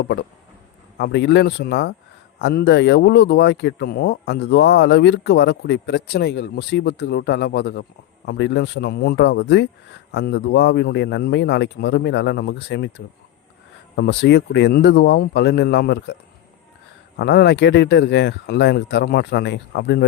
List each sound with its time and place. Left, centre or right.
0.0 s speech: left
13.9 s speech: left
17.2 s speech: left